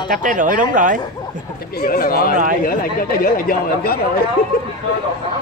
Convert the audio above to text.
Chấp trái rưỡi đúng rồi. Chấp trái rưỡi là ngon rồi. Trái rưỡi là vô rồi anh kết rồi.